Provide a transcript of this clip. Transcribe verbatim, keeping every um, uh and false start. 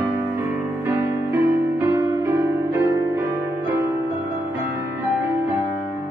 (no speech)